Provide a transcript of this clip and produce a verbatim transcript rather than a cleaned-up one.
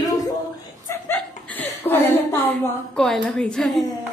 কয়লা তামা কয়লা হয়ে যায়।